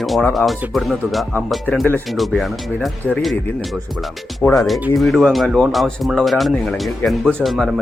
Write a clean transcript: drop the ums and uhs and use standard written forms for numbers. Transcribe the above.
Owner ആവശ്യപ്പെടുന്ന തുക 52 ലക്ഷം രൂപയാണ്. വില ചെറിയ രീതിയിൽ നെഗോഷ്യബിൾ ആണ്. കൂടാതെ ഈ വീട് വാങ്ങാൻ ലോൺ ആവശ്യമുള്ളവരാണ് നിങ്ങളെങ്കിൽ 80%